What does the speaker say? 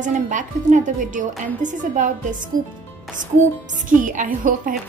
And I'm back with another video, and this is about the Scoopski. I hope I